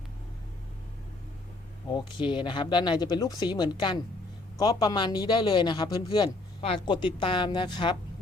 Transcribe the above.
โอเคนะครับ ด้านในจะเป็นรูปสีเหมือนกัน ก็ประมาณนี้ได้เลยนะครับเพื่อนๆ ฝากกดติดตามนะครับ